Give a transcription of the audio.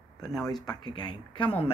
But now he's back again. Come on,